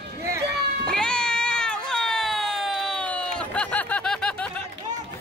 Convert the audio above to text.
Yeah! Whoa!